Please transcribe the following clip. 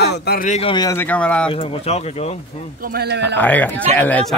Está rico, mira ese camarada. El sancochado que quedó. ¿Cómo se le ve la Ay, chele.